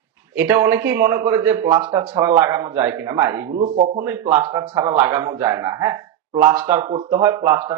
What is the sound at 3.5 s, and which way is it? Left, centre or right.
Speech, right.